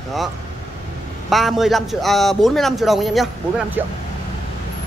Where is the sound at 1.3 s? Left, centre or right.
Centre.